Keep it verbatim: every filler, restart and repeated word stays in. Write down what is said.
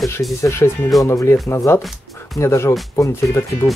шестьдесят шесть миллионов лет назад. У меня даже, вот, помните, ребятки, был